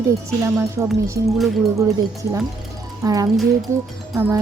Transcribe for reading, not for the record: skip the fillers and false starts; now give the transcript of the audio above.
দেখছিলাম আর সব মেশিনগুলো ঘুরে ঘুরে দেখছিলাম। আর আমি যেহেতু আমার